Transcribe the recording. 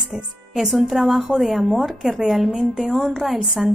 Es un trabajo de amor que realmente honra el Santo.